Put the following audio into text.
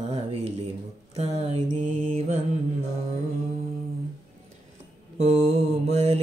മുത്തായി നീ വന്നോ. ഓമലേ.